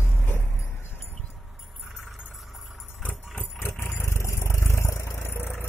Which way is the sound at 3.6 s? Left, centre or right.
Left.